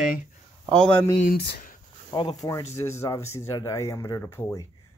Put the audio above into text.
All that means, all the 4 inches is obviously the diameter of the pulley.